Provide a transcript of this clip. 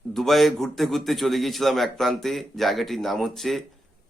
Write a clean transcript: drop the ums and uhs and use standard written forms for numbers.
দুবাইয়ে ঘুরতে ঘুরতে চলে গিয়েছিলাম এক প্রান্তে, জায়গাটির নাম হচ্ছে